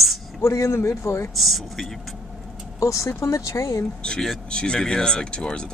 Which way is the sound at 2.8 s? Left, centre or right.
Left.